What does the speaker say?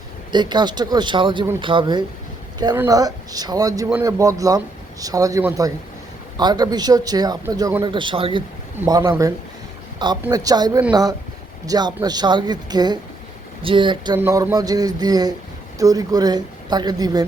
এই কাজটা করে সারা জীবন খাবে, কেননা সারা জীবনের বদলাম সারা জীবন থাকে। আর একটা বিষয় হচ্ছে, আপনি যখন একটা সার্গিত বানাবেন, আপনি চাইবেন না যে আপনার সার্গিতকে যে একটা নর্মাল জিনিস দিয়ে তৈরি করে তাকে দিবেন।